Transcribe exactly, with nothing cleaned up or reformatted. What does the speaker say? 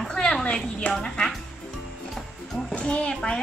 เครื่องเลยทีเดียวนะคะ โอเคไป